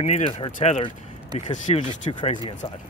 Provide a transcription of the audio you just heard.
We needed her tethered because she was just too crazy inside.